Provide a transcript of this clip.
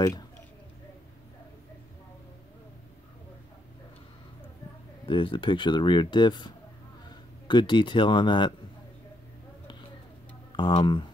There's the picture of the rear diff. Good detail on that.